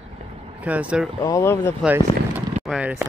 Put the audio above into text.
Because they're all over the place. Wait a second.